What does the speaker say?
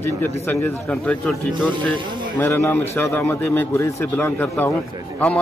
के disengage contractual teacher से मेरा नाम इरशाद अहमद है, मैं गुरेज से बिलोंग करता हूँ। हम।